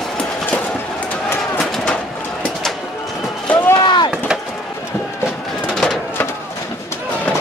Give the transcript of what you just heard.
Давай!